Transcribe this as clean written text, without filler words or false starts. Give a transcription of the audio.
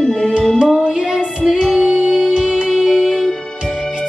Moje sny.